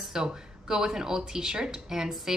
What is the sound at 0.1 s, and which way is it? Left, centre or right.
A woman's voice, right.